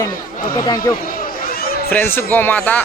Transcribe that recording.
Okay, thank you. Friends, Gomata.